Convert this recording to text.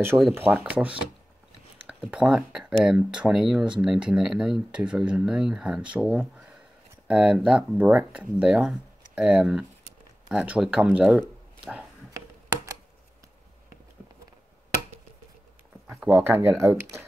I'll show you the plaque first. The plaque, 20 years, 1999, 2009, Han Solo. That brick there actually comes out. Well, I can't get it out.